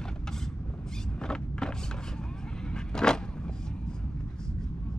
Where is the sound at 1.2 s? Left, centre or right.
Centre.